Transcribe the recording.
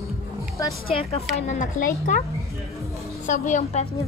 Patrzcie, jaka fajna naklejka. Sobie ją pewnie.